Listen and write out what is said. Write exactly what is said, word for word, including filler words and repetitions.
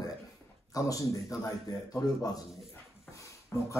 楽しんでいただいて、トルーパーズにの。